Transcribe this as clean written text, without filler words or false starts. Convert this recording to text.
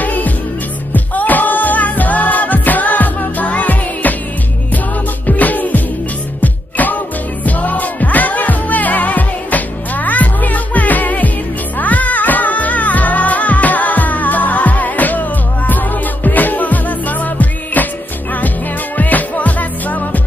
Oh, I love a summer breeze. I can't wait. I can't wait. Oh, I can't wait for the summer breeze. I can't wait for that summer breeze.